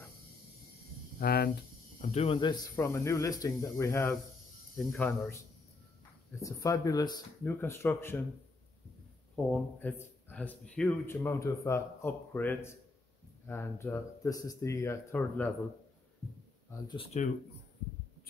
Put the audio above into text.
And I'm doing this from a new listing that we have in Connors. It's a fabulous new construction home. It has a huge amount of upgrades, and this is the third level. I'll just do